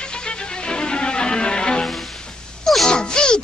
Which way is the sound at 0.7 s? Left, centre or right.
Left.